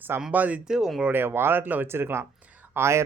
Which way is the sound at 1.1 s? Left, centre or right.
Right.